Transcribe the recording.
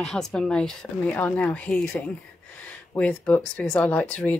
My husband made for me are now heaving with books because I like to read.